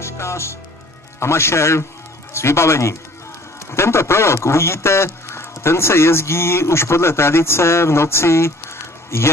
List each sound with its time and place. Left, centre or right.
0.0 s speech: left